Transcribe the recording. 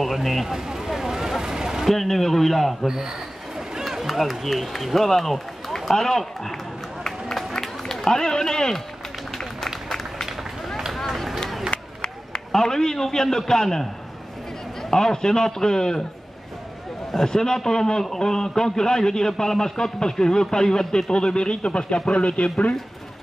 René. Quel numéro il a, René? Brasier ici, Giordano. Alors, allez René. Alors lui, il nous vient de Cannes. Alors c'est notre concurrent, je ne dirais pas la mascotte parce que je ne veux pas lui vanter trop de mérite parce qu'après on ne le tient plus.